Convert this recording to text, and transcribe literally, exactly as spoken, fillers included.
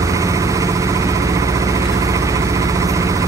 (no speech)